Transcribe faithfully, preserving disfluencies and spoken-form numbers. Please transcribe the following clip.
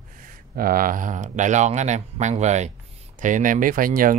uh, Đài Loan anh em mang về, thì anh em biết phải nhân.